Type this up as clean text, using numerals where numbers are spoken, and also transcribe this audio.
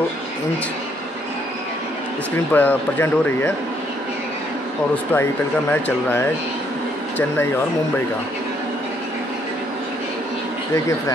Inch screen पर present हो रही है और उस पर IPL का मैच चल रहा है चेन्नई और मुंबई का। देखिए फ्रेंड।